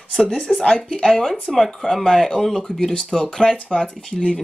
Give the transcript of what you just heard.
So this is I went to my own local beauty store, Kruidvat, if you live in